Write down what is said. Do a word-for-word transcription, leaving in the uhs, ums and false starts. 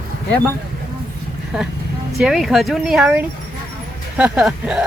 હે બા, જેવી ખજૂરની હાવેણી.